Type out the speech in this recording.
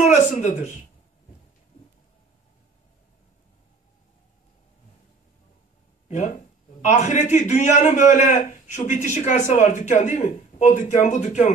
Orasındadır. Ya. Ahireti dünyanın böyle şu bitişik arsa var dükkan değil mi? O dükkan bu dükkan.